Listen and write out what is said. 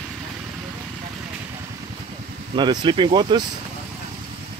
Another sleeping quarters.